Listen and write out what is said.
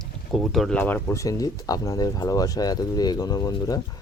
কবুতর লাভার প্রসেনজিৎ, আপনাদের ভালোবাসায় এত দূরে এগোনো বন্ধুরা।